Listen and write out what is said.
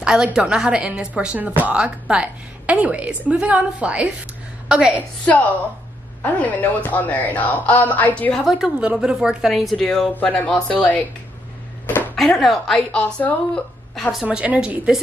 I like don't know how to end this portion of the vlog, but anyways, moving on with life. Okay, so I don't even know what's on there right now. I do have like a little bit of work that I need to do, but I'm also like, I don't know. I also have so much energy. This